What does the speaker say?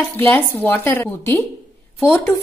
Class water ஊத்தி 4 to